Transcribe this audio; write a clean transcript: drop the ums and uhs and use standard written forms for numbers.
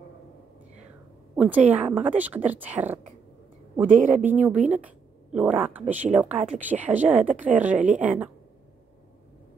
وانت ما غاديش تقدر تحرك، ودايره بيني وبينك الوراق باش الا وقعت لك شي حاجة هذاك غيرجع لي أنا.